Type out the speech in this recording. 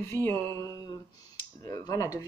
Vie, voilà, de